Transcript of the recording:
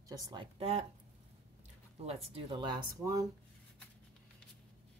Just like that. Let's do the last one.